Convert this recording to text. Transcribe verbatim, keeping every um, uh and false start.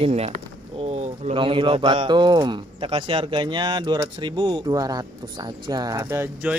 Ya. Oh, Longilobatum. Kita kasih harganya dua ratus ribu. dua ratus aja. Ada Joy.